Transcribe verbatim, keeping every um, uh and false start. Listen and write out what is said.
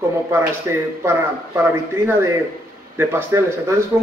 Como para, este, para, para vitrina de, de pasteles. Entonces fue un